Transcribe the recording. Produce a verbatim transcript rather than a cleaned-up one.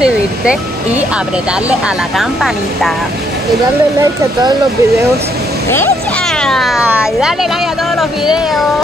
Suscribirte y apretarle a la campanita. Y darle like a todos los videos. ¡Echa! Y dale like a todos los videos.